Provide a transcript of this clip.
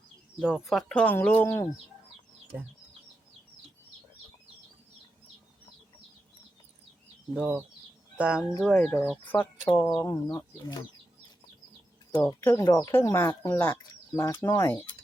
ดอกฟักทองลงจ้ะ ดอก ตามด้วยดอกฟักทองเนาะพี่น้อง ดอกเทิงดอกเทิงหมากนั่นล่ะ หมากน้อย